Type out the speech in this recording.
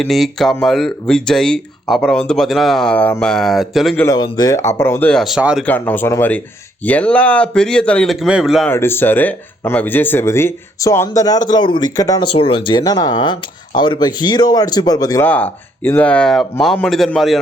ரஜினி, கமல், விஜய், அப்புறம் வந்து பார்த்திங்கன்னா நம்ம தெலுங்கில் வந்து அப்புறம் வந்து ஷாருக்கான், நம்ம சொன்ன மாதிரி எல்லா பெரிய தலைகளுக்குமே வில்லன் நடிச்சார் நம்ம விஜய் சேதுபதி. ஸோ அந்த நேரத்தில் அவருக்கு ஒரு இக்கட்டான சூழல் வந்துச்சு. என்னென்னா, அவர் இப்போ ஹீரோவாக நடிச்சிருப்பார் பார்த்தீங்களா, இந்த மாமனிதன் மாதிரியான.